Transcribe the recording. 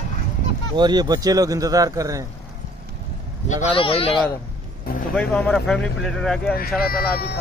और ये बच्चे लोग इंतज़ार कर रहे हैं। लगा दो भाई, लगा दो। तो भाई हमारा फैमिली प्लेटर आ गया, इंशाअल्लाह ताला अभी।